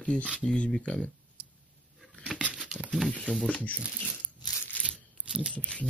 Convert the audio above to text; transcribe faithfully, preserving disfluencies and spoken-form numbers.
Есть ю эс би кабель. Так, ну и все, больше ничего. Ну, собственно.